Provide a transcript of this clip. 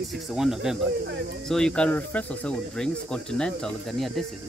61 November. So you can refresh yourself with drinks, continental Ghanaian dishes.